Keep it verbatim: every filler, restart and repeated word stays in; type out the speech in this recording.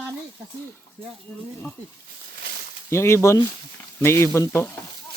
Kasi siya lumipat eh. Yung ibon, may ibon po.